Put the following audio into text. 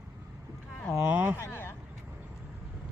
อ๋อ ถ่ายนี่เหรอ?